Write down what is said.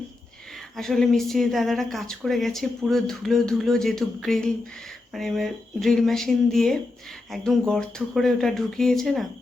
আসলে মিস্ত্রি দাদারা কাজ করে গেছে, পুরো ধুলো ধুলো, যেহেতু গ্রিল মানে ড্রিল মেশিন দিয়ে একদম গর্ত করে ওটা ঢুকিয়েছে না।